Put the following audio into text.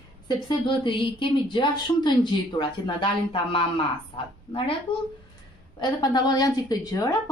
Sepse duhet të i kemi gjëra shumë të ngjitura që të na dalin tamam masat. Në rregull? Edhe pantallonat janë çik të gjëra,